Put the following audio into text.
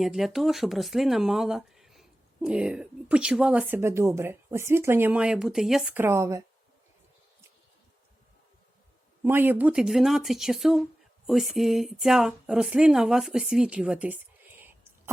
Для того, щоб рослина почувала себе добре. Освітлення має бути яскраве. Має бути 12 часов ось ця рослина у вас освітлюватись.